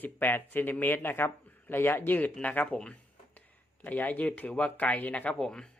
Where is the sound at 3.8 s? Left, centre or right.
Left.